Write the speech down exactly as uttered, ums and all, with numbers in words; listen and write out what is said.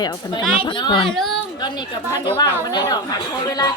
วเพิ่นก็มาพักผ่อน ตอนนี้กับพันได้ว่างมาได้ดอกค่ะเพราะเวลา